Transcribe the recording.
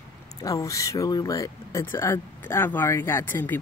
I will surely let, I've already got 10 people.